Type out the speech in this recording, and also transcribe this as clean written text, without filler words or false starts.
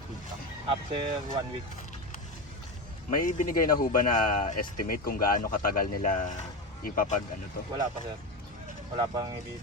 After one week. May binigay na ho ba na estimate kung gaano katagal nila ipapag ano to? Wala pa, sir. Wala pang.